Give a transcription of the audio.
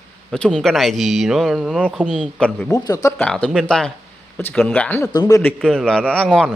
Nói chung cái này thì nó không cần phải buff cho tất cả tướng bên ta, nó chỉ cần gán cho tướng bên địch là đã ngon.